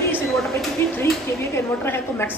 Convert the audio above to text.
इस इन्वर्टर पे, क्योंकि 3 kVA का इन्वर्टर है तो मैक्सिमम।